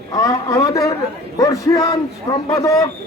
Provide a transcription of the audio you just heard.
আমাদের বর্ষিয়ান সম্পাদক।